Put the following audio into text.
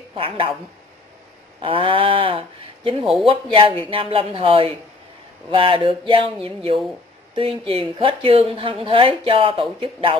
Phản động Chính phủ Quốc gia Việt Nam lâm thời, và được giao nhiệm vụ tuyên truyền khuếch trương thân thế cho tổ chức đạo.